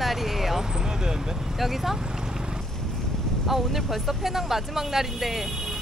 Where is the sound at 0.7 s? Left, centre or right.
Right.